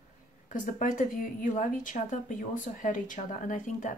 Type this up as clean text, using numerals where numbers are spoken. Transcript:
Because the both of you, you love each other, but you also hurt each other. And I think that